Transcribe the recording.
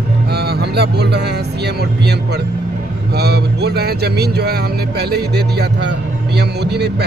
हमला बोल रहे हैं सीएम और पीएम पर। बोल रहे हैं जमीन जो है हमने पहले ही दे दिया था, पीएम मोदी ने।